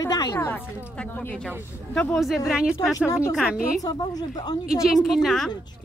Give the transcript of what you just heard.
Wydajni. Tak powiedział. To było zebranie z Ktoś na to pracownikami zapracował, żeby oni teraz i dzięki nam mogli żyć.